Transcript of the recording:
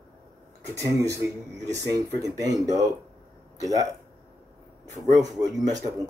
Continuously, you the same freaking thing, dog. Cause I, for real, for real, you messed up on.